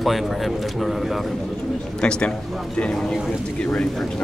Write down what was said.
Playing for him, there's no doubt about it. Thanks, Danny. Danny, when you have to get ready for tonight.